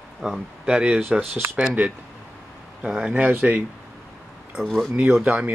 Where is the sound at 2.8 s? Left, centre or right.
Centre.